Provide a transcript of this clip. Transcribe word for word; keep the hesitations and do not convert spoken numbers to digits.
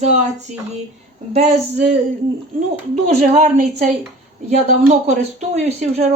Без, ну, дуже гарний цей, я давно користуюся вже.